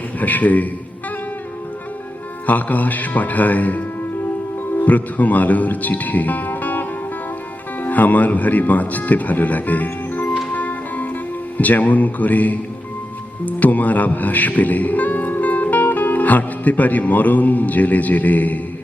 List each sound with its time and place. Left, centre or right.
0.2 s speech: left
2.5 s speech: left
10.5 s music: left
11.5 s speech: left